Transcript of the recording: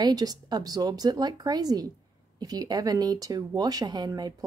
Just absorbs it like crazy. If you ever need to wash a handmade